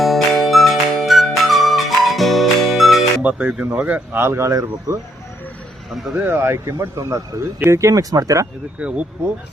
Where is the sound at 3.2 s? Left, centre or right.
Right.